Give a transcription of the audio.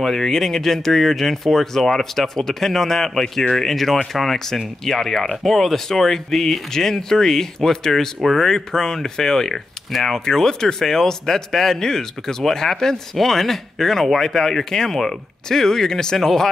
Whether you're getting a Gen 3 or Gen 4, because a lot of stuff will depend on that, like your engine electronics and yada yada. Moral of the story, the Gen 3 lifters were very prone to failure. Now, if your lifter fails, that's bad news, because what happens? One, you're going to wipe out your cam lobe. Two, you're going to send a lot